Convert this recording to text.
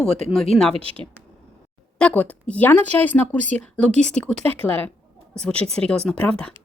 Нові навички. Так от, я навчаюсь на курсі Logistikutvecklare. Звучить серйозно, правда?